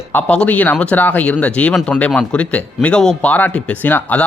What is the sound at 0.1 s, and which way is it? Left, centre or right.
A man's voice, centre.